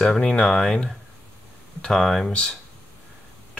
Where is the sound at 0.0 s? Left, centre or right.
Centre.